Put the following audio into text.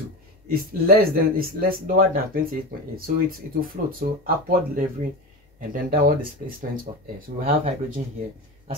It's lower than 28.8, so it will float. So upward delivery and then downward displacement of air. So we have hydrogen here.